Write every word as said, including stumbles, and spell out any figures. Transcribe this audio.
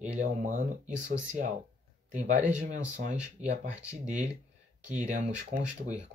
Ele é humano e social. Tem várias dimensões e a partir dele que iremos construir.